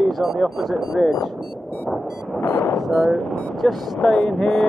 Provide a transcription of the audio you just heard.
On the opposite ridge. So just staying here.